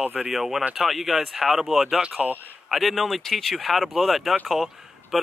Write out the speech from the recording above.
Video. When I taught you guys how to blow a duck call, I didn't only teach you how to blow that duck call, but